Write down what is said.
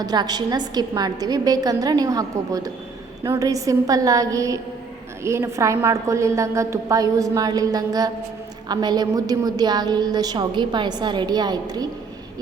ದ್ರಾಕ್ಷಿನ ಸ್ಕಿಪ್ ಮಾಡ್ತೀವಿ, ಬೇಕಂದ್ರೆ ನೀವು ಹಾಕ್ಕೋಬೋದು. ನೋಡಿರಿ, ಸಿಂಪಲ್ಲಾಗಿ ಏನು ಫ್ರೈ ಮಾಡ್ಕೊಲಿಲ್ದಂಗೆ, ತುಪ್ಪ ಯೂಸ್ ಮಾಡಲಿಲ್ದಂಗೆ, ಆಮೇಲೆ ಮುದ್ದೆ ಮುದ್ದೆ ಆಗ್ಲಿಲ್ದ ಶಾವ್ಗೆ ಪಾಯಸ ರೆಡಿ ಆಯ್ತು ರೀ.